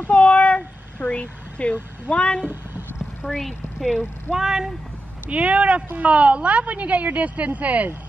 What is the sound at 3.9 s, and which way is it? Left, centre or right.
Speech, right.